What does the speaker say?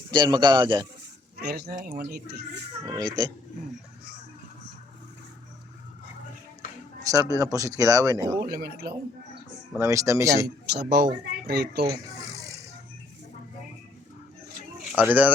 Diyan, magkano dyan? Peres na lang, 180. 180. Sarap din ang pusit kilawin eh. Oo, lamin naglaong. Manamis-namis eh. Yan, sabaw, prito. Ah, dito na.